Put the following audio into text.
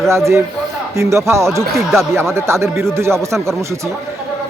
যে তিন দফা অযৌক্তিক দাবি, আমাদের তাদের বিরুদ্ধে যে অবস্থান কর্মসূচি।